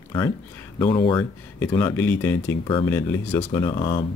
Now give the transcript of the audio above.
All right, don't worry, it will not delete anything permanently. It's just gonna